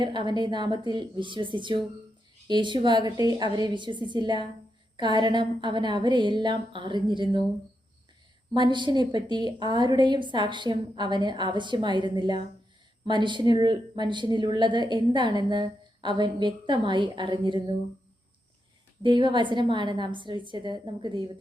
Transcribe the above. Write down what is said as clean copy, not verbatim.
അവന്റെ നാമത്തിൽ വിശ്വസിച്ചു. യേശുവാകട്ടെ അവരെ വിശ്വസിച്ചില്ല. കാരണം അവൻ അവരെയെല്ലാം അറിഞ്ഞിരുന്നു. മനുഷ്യനെപ്പറ്റി ആരുടെയും സാക്ഷ്യം അവന് ആവശ്യമായിരുന്നില്ല. മനുഷ്യനിലുള്ളത് എന്താണെന്ന് അവൻ വ്യക്തമായി അറിഞ്ഞിരുന്നു. ദൈവവചനമാണ് നാം ശ്രവിച്ചത്. നമുക്ക് ദൈവത്തിന്.